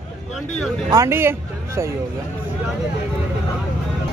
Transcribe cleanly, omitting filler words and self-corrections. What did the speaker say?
आंडी है, सही हो गया।